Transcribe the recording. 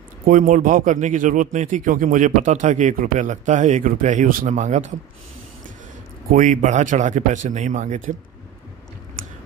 कोई मोल भाव करने की ज़रूरत नहीं थी, क्योंकि मुझे पता था कि 1 रुपया लगता है, 1 रुपया ही उसने मांगा था, कोई बढ़ा चढ़ा के पैसे नहीं मांगे थे।